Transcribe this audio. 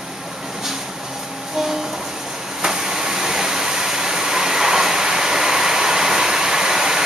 (no speech)